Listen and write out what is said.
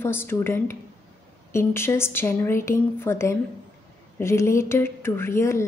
For student, interest generating for them, related to real.